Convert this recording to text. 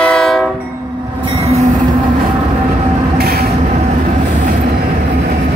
(no speech)